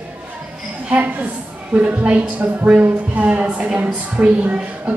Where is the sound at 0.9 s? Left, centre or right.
Right.